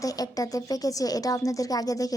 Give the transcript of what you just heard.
একটাতে পেকেছে, এটা আপনাদেরকে আগে দেখে।